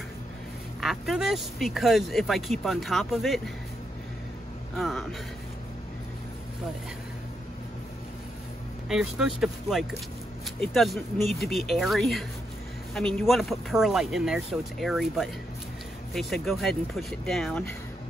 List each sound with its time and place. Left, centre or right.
0.7 s speech: centre
4.7 s speech: centre
8.8 s speech: centre